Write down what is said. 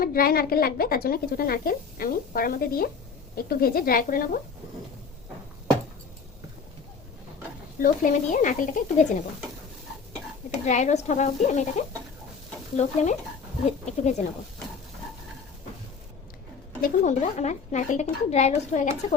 Dry নারকেল লাগবে, তার জন্য কিছুটা নারকেল আমি কড়ার মধ্যে দিয়ে একটু ভেজে ড্রাই করে নেব। লো ফ্লেমে দিয়ে নারকেলটাকে একটু ভেজে নেব। একটু ড্রাই রোস্ট হওয়া অবধি আমি এটাকে লো ফ্লেমে একটু ভেজে নেব। দেখুন বন্ধুরা, আমার নারকেলটা কিন্তু ড্রাই রোস্ট হয়ে গেছে।